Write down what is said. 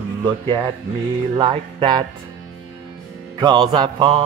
Look at me like that, 'cause I fall.